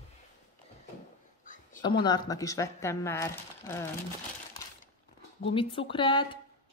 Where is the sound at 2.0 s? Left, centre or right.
Centre.